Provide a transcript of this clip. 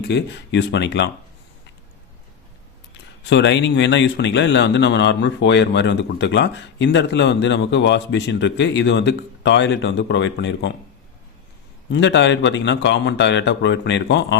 Use பண்ணிக்கலாம். So dining வேணால் use பண்ணிக்கலாம், இல்லை வந்து நம்ம நார்மல் ஃபோயர் மாதிரி வந்து கொடுத்துக்கலாம். இந்த இடத்துல வந்து நமக்கு வாஷ் பேஷின் இருக்குது. இது வந்து டாய்லெட் வந்து ப்ரொவைட் பண்ணியிருக்கோம். இந்த டாய்லெட் பார்த்திங்கன்னா காமன் டாய்லெட்டாக ப்ரொவைட் பண்ணியிருக்கோம்.